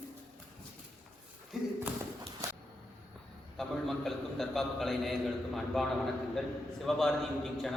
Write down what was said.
தமிழ் மக்களுக்கும் தற்காப்பு கலை நேயர்களுக்கும் அன்பான வணக்கங்கள். Sivabharathi YouTube channel.